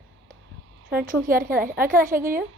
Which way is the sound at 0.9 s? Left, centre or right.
Right.